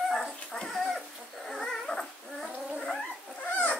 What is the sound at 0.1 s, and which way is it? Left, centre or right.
Dog, centre.